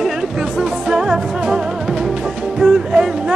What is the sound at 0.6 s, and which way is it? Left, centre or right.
Music, centre.